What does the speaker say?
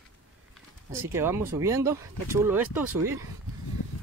Así que vamos subiendo. Está chulo esto, subir.